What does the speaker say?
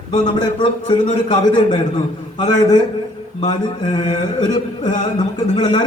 ഇപ്പൊ നമ്മളെപ്പോഴും ചൊല്ലുന്ന ഒരു കവിത ഉണ്ടായിരുന്നു. അതായത് ഒരു നമുക്ക് നിങ്ങളെല്ലാവരും.